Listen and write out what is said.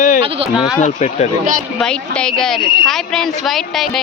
National pet అది. White tiger. Hi friends, white tiger.